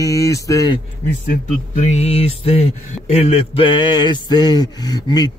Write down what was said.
Triste, mi sento triste e le feste mi.